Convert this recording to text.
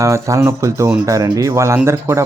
తలనొప్పులతో ఉంటారండి. వాళ్ళందరికీ కూడా.